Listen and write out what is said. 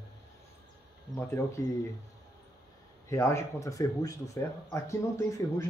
Um material que reage contra a ferrugem do ferro. Aqui não tem ferrugem.